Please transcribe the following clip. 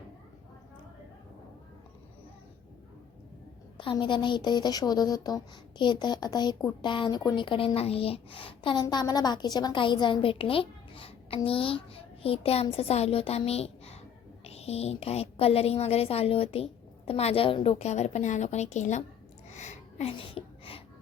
तर आम्ही त्यांना इथं तिथं शोधत होतो की इथं आता हे कुठं आहे आणि कोणीकडे नाही आहे. त्यानंतर आम्हाला बाकीचे पण काही जण भेटले आणि इथे आमचं चालू होतं, आम्ही हे काय कलरिंग वगैरे चालू होती. तर माझ्या डोक्यावर पण ह्या लोकांनी केलं आणि.